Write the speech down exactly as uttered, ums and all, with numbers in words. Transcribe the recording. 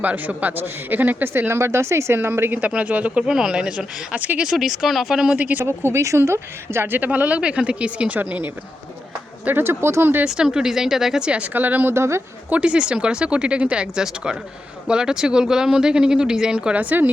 বারোশো পাঁচ। এখানে একটা সেল নাম্বার দেওয়া আছে, এই সেল নাম্বারে কিন্তু আপনারা যোগাযোগ করবেন অনলাইনের জন্য। আজকে কিছু ডিসকাউন্ট অফারের মধ্যে কিছু খুবই সুন্দর, যার যেটা ভালো লাগবে এখান থেকে স্ক্রিনশট নিয়ে নেবেন। তো এটা হচ্ছে প্রথম ড্রেসটা, আমি একটু ডিজাইনটা দেখাচ্ছি। অ্যাশ কালারের মধ্যে হবে, কোটি সিস্টেম করা আছে, কোটিটা কিন্তু অ্যাডজাস্ট করা। গলাটা হচ্ছে গোল গলার মধ্যে, এখানে কিন্তু ডিজাইন করা আছে।